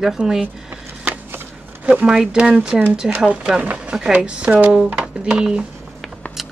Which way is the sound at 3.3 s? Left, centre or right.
Centre.